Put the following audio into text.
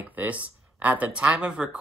Like this. At the time of recording.